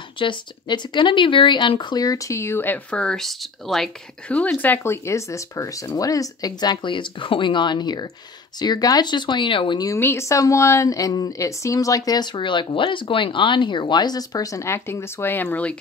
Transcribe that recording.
Just, it's going to be very unclear to you at first, like, who exactly is this person? What is exactly is going on here? So your guides just want you to know, when you meet someone and it seems like this, where you're like, what is going on here? Why is this person acting this way? I'm really